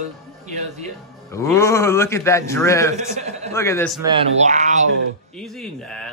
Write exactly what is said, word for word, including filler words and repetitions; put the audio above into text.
Yes, yeah. Ooh, look at that drift. Look at this man. Wow. Easy? Nah.